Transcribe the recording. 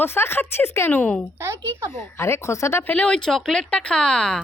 খোসা খাচ্ছিস কেন? তাহলে কি খাবো? আরে খোসাটা ফেলে ওই চকলেটটা খা।